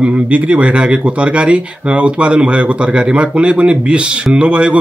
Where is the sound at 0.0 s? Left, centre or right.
Right.